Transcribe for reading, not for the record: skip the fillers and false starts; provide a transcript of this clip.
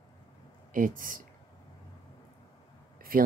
It's feeling.